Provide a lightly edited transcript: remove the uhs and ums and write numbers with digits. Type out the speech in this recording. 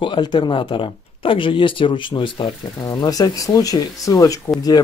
альтернатора. Также есть и ручной стартер. На всякий случай ссылочку, где